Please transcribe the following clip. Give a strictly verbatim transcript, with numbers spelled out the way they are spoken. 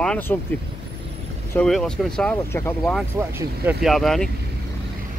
Wine or something. So uh, let's go inside, let's check out the wine selection if you have any.